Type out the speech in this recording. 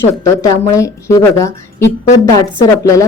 शकतं. त्यामुळे हे बघा, इतपत दाटसर आपल्याला.